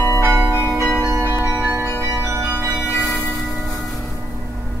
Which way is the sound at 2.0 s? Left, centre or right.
Right.